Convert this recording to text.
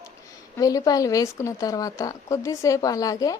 వెల్లిపాయలు వేసుకున్న తర్వాత కొద్దిసేపు అలాగే.